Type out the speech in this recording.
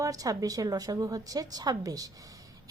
আর 26-এর লসাগু হচ্ছে 26।